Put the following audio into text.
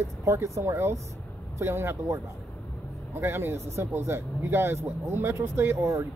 Park it somewhere else so you don't even have to worry about it. Okay, I mean, it's as simple as that. You guys, what, own Metrostate or you